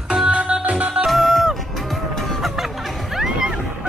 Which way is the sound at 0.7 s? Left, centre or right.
Right.